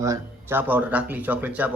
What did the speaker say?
चहा पावडर टाकली, चॉकलेट चहा.